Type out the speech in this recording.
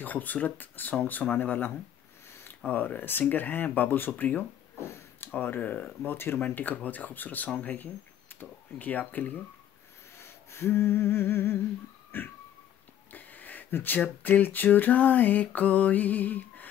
खूबसूरत सॉन्ग सुनाने वाला हूँ और सिंगर हैं बाबुल सुप्रियो और बहुत ही रोमांटिक और बहुत ही खूबसूरत सॉन्ग है ये, तो ये आपके लिए। जब दिल चुराए कोई।